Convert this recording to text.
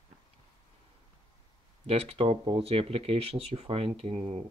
Desktop, all the applications you find in